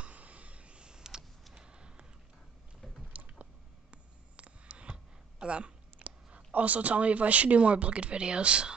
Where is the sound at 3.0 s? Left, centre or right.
Right.